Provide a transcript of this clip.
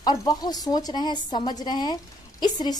और बहुत सोच रहे हैं, समझ रहे हैं इस।